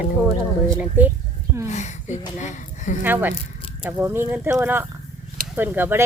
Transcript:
โทรทางเบอร์นั้นติด คือหั้นนะเฮาบัดก็บ่มีเงินโทรเนาะ เพิ่นก็บ่ได้